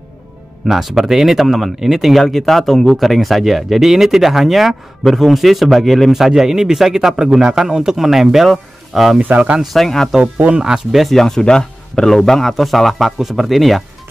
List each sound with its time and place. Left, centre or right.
0.7 s speech: centre
9.2 s speech: right
9.6 s speech: centre
10.2 s speech: right
10.6 s speech: centre
11.0 s speech: centre